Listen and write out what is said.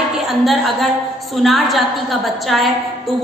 के अंदर अगर सुनार जाति का बच्चा है तो।